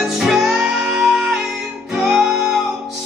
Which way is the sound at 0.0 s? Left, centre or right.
Centre.